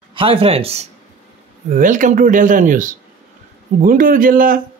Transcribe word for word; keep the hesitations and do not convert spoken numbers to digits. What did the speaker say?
Hi friends, welcome to Delta News. Guntur జిల్లా.